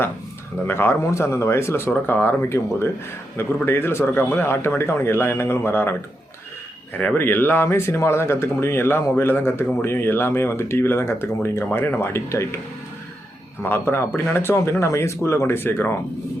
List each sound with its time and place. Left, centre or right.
0.7 s speech: left
1.9 s speech: left
7.0 s speech: left
13.6 s speech: left